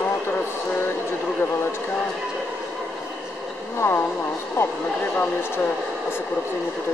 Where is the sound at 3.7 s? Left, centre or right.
Left.